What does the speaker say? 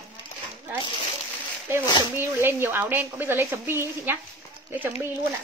Đấy. Lên một chấm bi luôn, lên nhiều áo đen, có bây giờ lên chấm bi ấy chị nhá. Lên chấm bi luôn ạ.